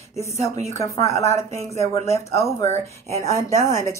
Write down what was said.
This is helping you confront a lot of things that were left over and undone that